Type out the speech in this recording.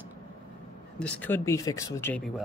This could be fixed with JBWeld.